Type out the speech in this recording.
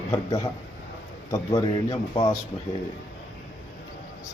భర్గః తద్వరేణ్యముపాస్మహే.